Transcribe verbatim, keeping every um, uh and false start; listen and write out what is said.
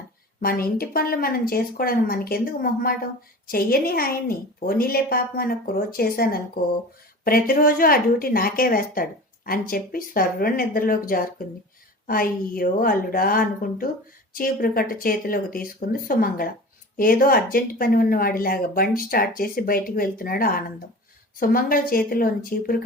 మన ఇంటి పనులు మనం చేసుకోవడానికి మనకెందుకు మొహమాటం? చెయ్యని ఆయన్ని, పోనీలే పాపం అని ఒక్కరోజు చేశాననుకో, ప్రతిరోజు ఆ డ్యూటీ నాకే వేస్తాడు అని చెప్పి సర్రున నిద్రలోకి జారుకుంది. అయ్యో అల్లుడా అనుకుంటూ చీపురు కట్ట చేతిలోకి తీసుకుంది సుమంగళ. ఏదో అర్జెంట్ పని ఉన్నవాడిలాగా బండి స్టార్ట్ చేసి బయటికి వెళ్తున్నాడు ఆనందం. సుమంగళ చేతిలోని చీపురు.